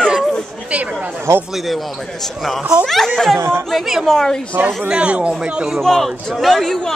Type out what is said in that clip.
Favorite brother. Hopefully they won't make the show. No. Hopefully they won't make the Maury show. Hopefully they won't make the Maury show. No, you won't.